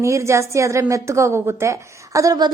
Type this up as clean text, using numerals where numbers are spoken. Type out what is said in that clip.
ನೀರು ಜಾಸ್ತಿ ಆದರೆ ಮೆತ್ತಗೋಗುತ್ತೆ. ಅದರ ಬದಲು.